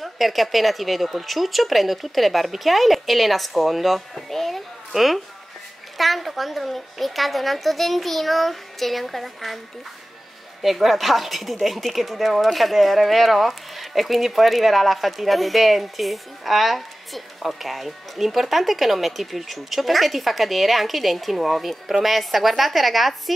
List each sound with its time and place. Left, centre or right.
0.0 s speech: centre
10.6 s speech: centre